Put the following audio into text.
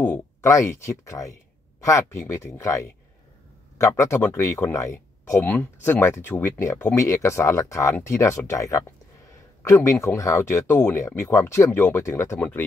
ใกล้ชิดใครพาดพิงไปถึงใคร กับรัฐมนตรีคนไหนผมซึ่งหมายถึงชูวิทย์เนี่ยผมมีเอกสารหลักฐานที่น่าสนใจครับ เครื่องบินของหาวเจ๋อตู้เนี่ยมีความเชื่อมโยงไปถึงรัฐมนตรี